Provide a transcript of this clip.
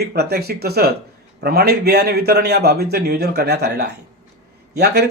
प्रात्यक्षिक तसंच प्रमाणित बियाणे वितरण या बाबींचं नियोजन करण्यात आलेलं आहे. याकरिता.